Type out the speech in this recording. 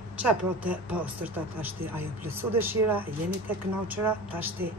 Që po të pastërta tashti ajo plotësu dëshira, jeni të knaqura, tashti.